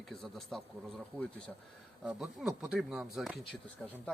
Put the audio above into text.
За доставку розрахуєтеся. Бо, ну, потрібно нам закінчити, скажімо так.